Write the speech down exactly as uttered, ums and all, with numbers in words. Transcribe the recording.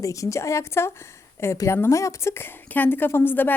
İkinci ayakta planlama yaptık. Kendi kafamızda.